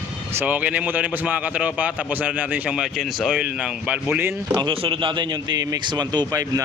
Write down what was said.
So okay na yung motor ni boss mga katropa. Tapos na rin natin siyang ma-change oil ng Valvoline. Ang susunod natin yung TMX 125 na.